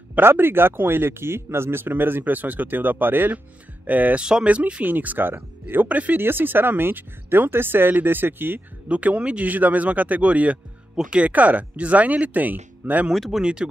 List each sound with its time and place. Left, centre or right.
0.2 s speech: right
4.2 s speech: centre
4.8 s speech: right
6.1 s speech: right
8.8 s speech: right
13.1 s speech: centre
13.4 s speech: centre